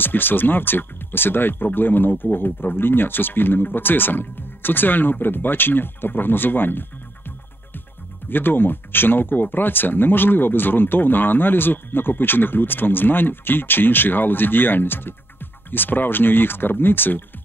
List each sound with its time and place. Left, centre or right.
0.0 s speech: left